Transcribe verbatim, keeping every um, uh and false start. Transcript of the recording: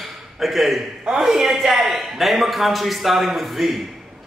Okay. Oh, yeah, Daddy. Name a country starting with V.